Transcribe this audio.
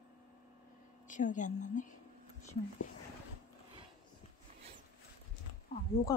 기억이 안 나네. 잠시만요. 아, 요가.